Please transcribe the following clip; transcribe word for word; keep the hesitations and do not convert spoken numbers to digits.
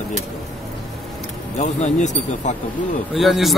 Объектов. Я узнаю, несколько фактов было. Я не знаю.